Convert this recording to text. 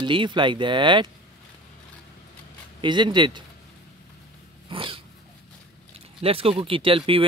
Leaf like that, isn't it? Let's go, Cookie. Tell Peewee